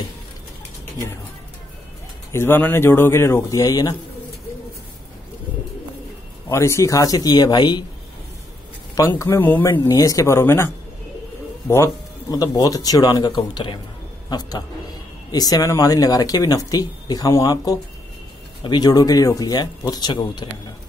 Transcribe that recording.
ये देखो, इस बार मैंने जोड़ों के लिए रोक दिया है ये ना। और इसकी खासियत ये है भाई, पंख में मूवमेंट नहीं है इसके परों में ना, बहुत मतलब बहुत अच्छी उड़ान का कबूतर है मेरा नफ्ता। इससे मैंने मादिन लगा रखी है अभी नफ्ती, दिखाऊंगा आपको। अभी जोड़ों के लिए रोक लिया है, बहुत अच्छा कबूतर है मेरा।